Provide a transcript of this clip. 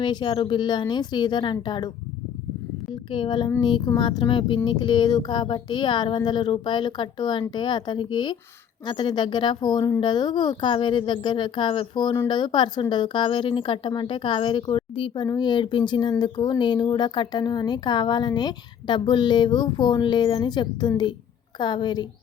వేశారు బిల్లు అని శ్రీధర్ అంటాడు. బిల్ కేవలం నీకు మాత్రమే, పిన్నికి లేదు కాబట్టి 600 రూపాయలు కట్టు అంటే అతని దగ్గర ఫోన్ ఉండదు, కావేరి దగ్గర ఫోన్ ఉండదు, పర్సు ఉండదు. కావేరిని కట్టమంటే కావేరి కూడా దీపను ఏడిపించినందుకు నేను కూడా కట్టను అని కావాలనే డబ్బులు లేవు, ఫోన్ లేదని చెప్తుంది కావేరి.